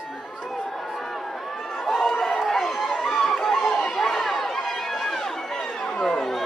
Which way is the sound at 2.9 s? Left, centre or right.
Centre.